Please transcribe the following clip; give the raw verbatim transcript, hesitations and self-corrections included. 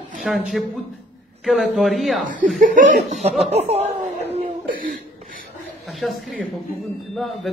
Și a început călătoria. Așa scrie pe cuvânt. Da.